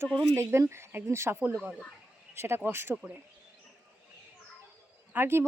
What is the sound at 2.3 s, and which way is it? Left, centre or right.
Speech, right.